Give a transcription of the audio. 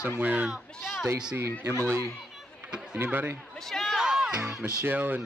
Somewhere. Stacy, Emily, anybody? Michelle. Michelle and